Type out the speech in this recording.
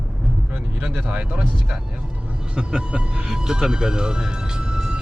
그러니 이런 데서 아예 떨어지지가 않네요, 속도가. 그렇다니까요. 네.